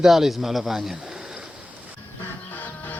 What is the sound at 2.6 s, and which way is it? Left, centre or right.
Music, left.